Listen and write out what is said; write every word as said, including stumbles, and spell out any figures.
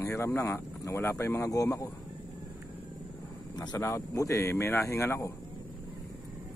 Hiram na nga, nawala pa yung mga goma ko. Nasa laot, buti may nahingan ako.